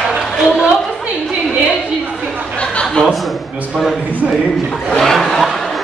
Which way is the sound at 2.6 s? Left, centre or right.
Left.